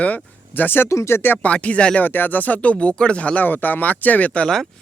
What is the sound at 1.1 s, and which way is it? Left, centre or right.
Speech, left.